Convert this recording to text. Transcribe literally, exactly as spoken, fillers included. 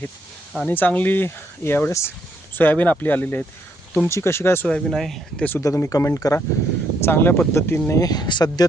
आणि चांगली यावेळेस सोयाबीन आपली आलेली आहेत. तुमची कशी काय सोयाबीन आहे ते सुद्धा तुम्ही कमेंट करा. चांगल्या पद्धतीने सध्या.